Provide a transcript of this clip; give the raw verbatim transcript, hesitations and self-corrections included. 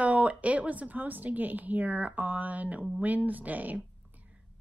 So it was supposed to get here on Wednesday,